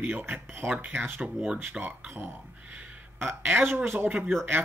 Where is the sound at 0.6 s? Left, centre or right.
Right.